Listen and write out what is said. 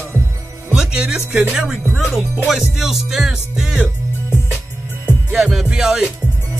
Look at this canary grill, them boys still staring still. Yeah, man, BLE.